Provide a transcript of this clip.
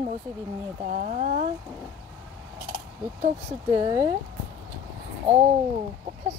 모습입니다. 리톱스들, 어우, 꽃 폈.